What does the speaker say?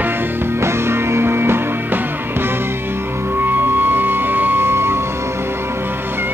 (no speech)